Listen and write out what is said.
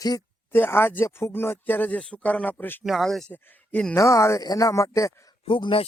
તે આ જે ફૂગનો અત્યારે જે સુકારાના પ્રશ્ન આવે છે એ ન આવે એના માટે ફૂગનાશક.